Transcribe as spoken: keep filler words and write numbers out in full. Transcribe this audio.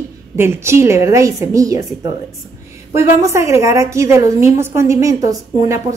Del chile, ¿verdad? Y semillas y todo eso. Pues vamos a agregar aquí de los mismos condimentos una porción.